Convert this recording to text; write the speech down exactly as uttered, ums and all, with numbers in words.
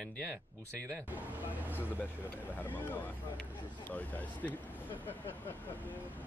And yeah, we'll see you there. This is the best shit I've ever had in my life. This is so tasty.